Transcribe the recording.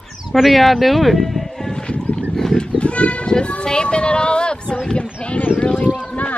What are y'all doing? Just taping it all up so we can paint it really nice.